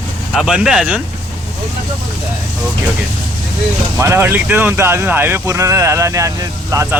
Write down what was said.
हा बंद आहे अजून? ओके. मला वाटलं की ते म्हणतो अजून हायवे पूर्ण नाही झाला आणि.